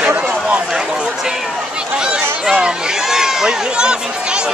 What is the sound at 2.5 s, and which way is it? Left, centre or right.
Speech, centre.